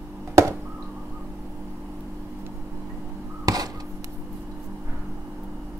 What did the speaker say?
(no speech)